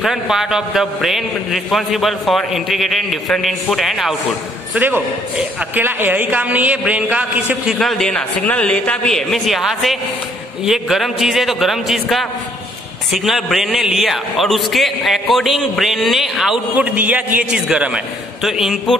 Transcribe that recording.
Different part of the brain responsible for integrating different input and output. तो देखो, अकेला यही काम नहीं है ब्रेन का कि सिर्फ सिग्नल देना, सिग्नल लेता भी है। मीन्स यहाँ से ये गर्म चीज है तो गर्म चीज का सिग्नल ब्रेन ने लिया और उसके अकॉर्डिंग ब्रेन ने आउटपुट दिया कि ये चीज गर्म है। तो इनपुट।